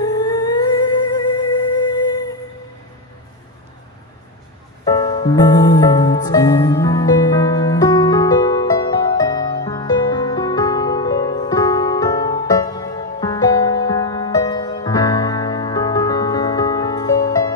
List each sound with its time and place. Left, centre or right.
0.0 s music: centre
4.8 s music: centre